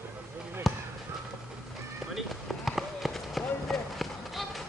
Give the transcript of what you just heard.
Money.